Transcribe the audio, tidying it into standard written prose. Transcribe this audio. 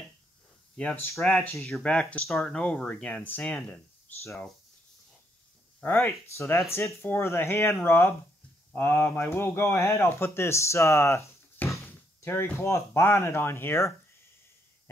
If you have scratches, you're back to starting over again, sanding. So, all right, so that's it for the hand rub. I will go ahead, I'll put this Terrycloth bonnet on here.